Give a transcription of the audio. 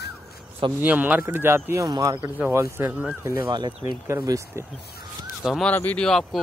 सब्जियां मार्केट जाती है और मार्केट से होलसेल में ठेले वाले खरीद कर बेचते हैं। तो हमारा वीडियो आपको।